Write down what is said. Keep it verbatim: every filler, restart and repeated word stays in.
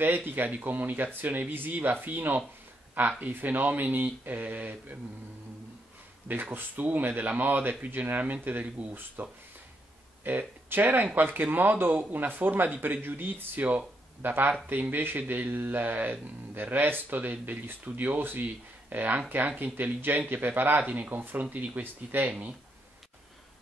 Estetica, di comunicazione visiva, fino ai fenomeni eh, del costume, della moda e più generalmente del gusto. Eh, c'era in qualche modo una forma di pregiudizio da parte invece del, del resto de, degli studiosi, eh, anche, anche intelligenti e preparati, nei confronti di questi temi?